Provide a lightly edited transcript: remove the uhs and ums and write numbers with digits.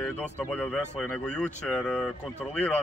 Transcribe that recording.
Dosta bolje odveslali nego jučer, kontrolirano.